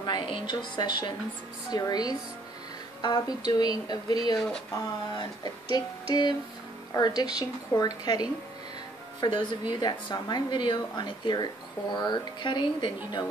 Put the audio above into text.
My Angel Sessions series, I'll be doing a video on addictive or addiction cord cutting. For those of you that saw my video on etheric cord cutting, then you know